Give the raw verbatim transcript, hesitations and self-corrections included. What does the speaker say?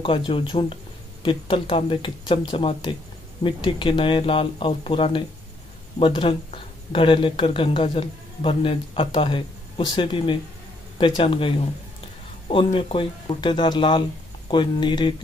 का जो झुंड पीतल तांबे के चमचमाते मिट्टी के नए लाल और पुराने बदरंग घड़े लेकर गंगा जल भरने आता है, उसे भी मैं पहचान गई हूँ। उनमें कोई बूटेदार लाल, कोई नीली।